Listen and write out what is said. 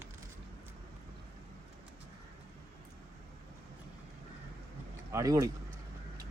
അടിപൊളി.